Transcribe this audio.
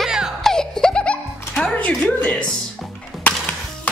Yeah! How did you do this?